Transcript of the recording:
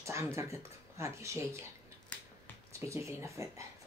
تعنقر قدكم غادية جاية تبين لينا في.